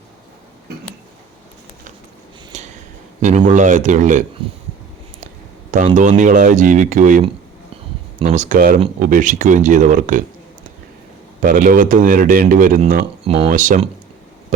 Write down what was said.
ഇതിനുമുള്ള ആയത്തുകളിൽ താന്തോന്നികളായി ജീവിക്കുകയും നമസ്കാരം ഉപേക്ഷിക്കുകയും ചെയ്തവർക്ക് പരലോകത്ത് നേരിടേണ്ടി വരുന്ന മോശം.